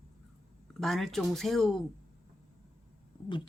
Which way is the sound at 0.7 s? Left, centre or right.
Centre.